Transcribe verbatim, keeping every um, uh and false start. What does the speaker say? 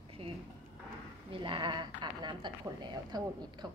คือ เวลาอาบน้ำตัดขนแล้ว ถ้าหงุดหงิดเขา